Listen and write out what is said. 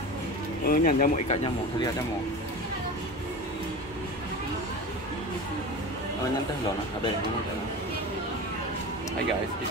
Oh, nyan nyamuk ikat nyamuk, lihat nyamuk. Oh, nyan teh lon lah, habis nyamuk teh. Hai guys.